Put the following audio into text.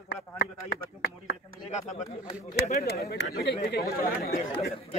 थोड़ा कहानी बताइए, बच्चों को मोटिवेशन मिलेगा, सब बच्चे।